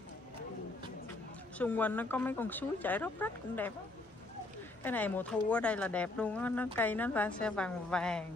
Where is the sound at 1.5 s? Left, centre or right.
Centre.